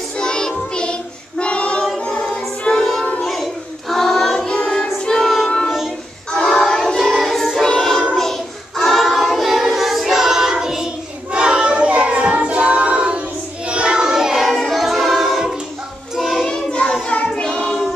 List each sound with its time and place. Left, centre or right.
0.2 s child singing: centre
2.0 s a capella: left
2.8 s child singing: centre
3.2 s singing: centre
3.9 s child singing: centre
4.6 s music: centre
6.3 s music: centre
8.2 s choir: centre
11.3 s child singing: right
16.4 s child singing: centre